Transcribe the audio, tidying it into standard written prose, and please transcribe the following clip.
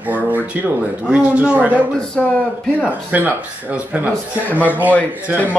Where Tito lived. We Oh no, that was Pinups. Pinups. It was Pinups. And my boy Tim.